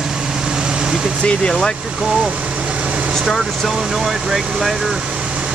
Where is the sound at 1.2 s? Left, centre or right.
Centre.